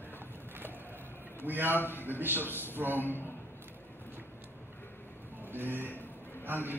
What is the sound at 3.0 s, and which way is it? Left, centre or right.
Speech, left.